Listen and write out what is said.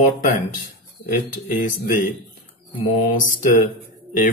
It is the most